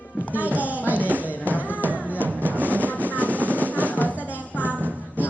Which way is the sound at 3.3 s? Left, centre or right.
Right.